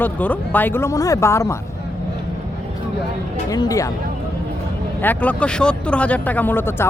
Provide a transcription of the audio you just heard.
গরু বাইগুলো মনে হয় বার্মার, ইন্ডিয়ান। 1,70,000 টাকা মূলত।